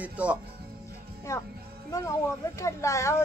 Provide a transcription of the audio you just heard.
Hytta. Ja. Men over til deg.